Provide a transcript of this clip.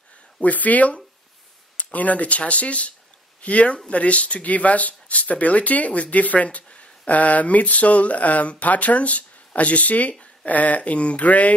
We feel, you know, the chassis here, that is to give us stability with different midsole patterns, as you see, in gray.